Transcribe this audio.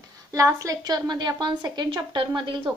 last लेक्चरमध्ये आपण second चॅप्टरमधील जो